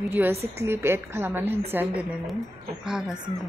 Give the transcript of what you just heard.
Video एसे clip add खालामनानै होनोसै आं दिनै। अखा हागासिनो दं।